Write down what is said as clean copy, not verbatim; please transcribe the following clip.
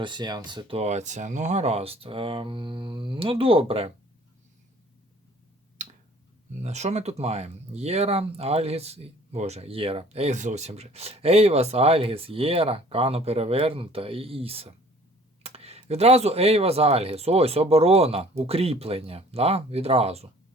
Росіян ситуація. Ну, гаразд. Ну, добре. Що ми тут маємо? Єра, Альгіс. Боже, Єра. Ей, зовсім же. Ейвас, Альгіс, Єра, Кано перевернута і Іса. Відразу Ейвас, Альгіс. Ось оборона, укріплення. Да? Відразу.